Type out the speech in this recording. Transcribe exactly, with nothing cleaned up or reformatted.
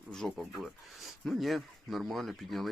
Жопа буде. Ну ні, нормально підняли.